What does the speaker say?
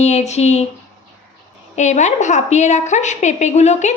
নিয়েছি। এবার ভাপিয়ে রাখা পেঁপেগুলোকে।